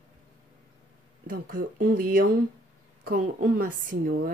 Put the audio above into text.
Donc, um leão com uma senhora.